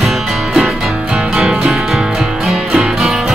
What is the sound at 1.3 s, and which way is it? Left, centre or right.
Music, centre.